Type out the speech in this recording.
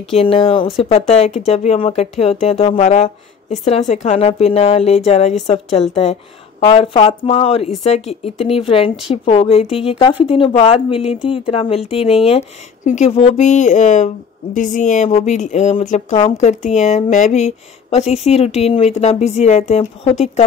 लेकिन उसे पता है कि जब भी हम इकट्ठे होते हैं तो हमारा इस तरह से खाना पीना ले जाना ये सब चलता है। और फ़ातिमा और इज़्ज़ा की इतनी फ्रेंडशिप हो गई थी, ये काफ़ी दिनों बाद मिली थी, इतना मिलती नहीं है क्योंकि वो भी बिज़ी हैं, वो भी मतलब काम करती हैं, मैं भी बस इसी रूटीन में इतना बिज़ी रहते हैं, बहुत ही कम।